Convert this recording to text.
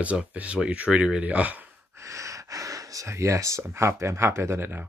Up, this is what you truly, really are. So yes, I'm happy. I'm happy I've done it now.